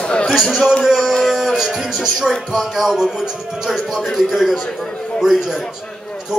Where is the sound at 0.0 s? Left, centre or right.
Left.